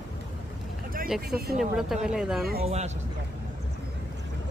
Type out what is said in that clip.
ലെക്സസിന്റെ ഇവിടുത്തെ വില ഇതാണ്.